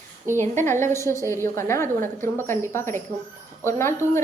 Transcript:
நீ எந்த நல்ல விஷயம் செய்கிறியோ கண்ணா, அது உனக்கு திரும்ப கண்டிப்பாக கிடைக்கும். ஒரு நாள் தூங்குற.